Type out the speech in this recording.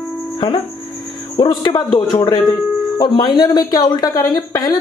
है ना, और उसके बाद 2 छोड़ रहे थे। और माइनर में क्या उल्टा करेंगे, पहले